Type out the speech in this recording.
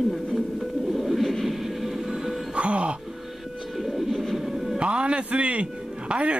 Honestly, I do